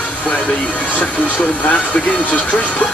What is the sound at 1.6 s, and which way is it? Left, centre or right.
Speech, left.